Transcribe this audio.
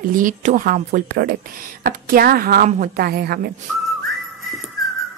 Lead to harmful product. अब क्या harm होता है हमें?